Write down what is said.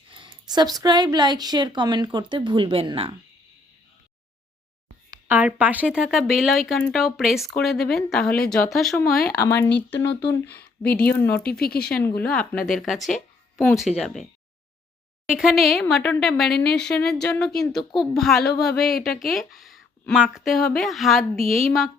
Subscribe, like, share, comment করতে ভুলবেন না। আর পাশে থাকা বেল আইকনটাও প্রেস করে দেবেন, তাহলে যথাসময়ে আমার নিত্য নতুন ভিডিওর নোটিফিকেশানগুলো আপনাদের কাছে পৌঁছে যাবে। এখানে মাটনটা ম্যারিনেশনের জন্য কিন্তু খুব ভালোভাবে এটাকে মাখতে হবে, হাত দিয়েই মাখতে।